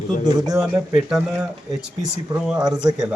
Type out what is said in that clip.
तो दुर्दैवानं पेटानं HPC अर्ज केला.